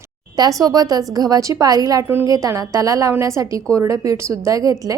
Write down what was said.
त्यासोबतच गव्हाची पारी लाटून घेताना त्याला लावण्यासाठी कोरडं पीठसुद्धा घेतले.